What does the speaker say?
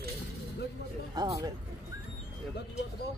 Oh,